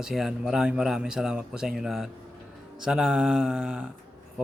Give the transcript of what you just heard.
Kasihan. Maraming maraming salamat po sa inyo lahat. Sana.